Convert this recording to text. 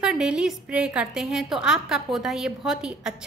Daily spray करते हैं तो आपका पौधा ये बहुत ही अच्छा।